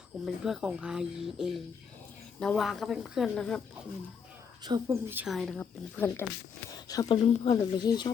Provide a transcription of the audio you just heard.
ผมเป็นเพื่อนของฮายีเอง นาวาก็เป็นเพื่อนนะครับผม ชอบเพื่อนผู้ชายนะครับ เป็นเพื่อนกัน ชอบเป็นเพื่อนแต่ไม่ใช่ชอบ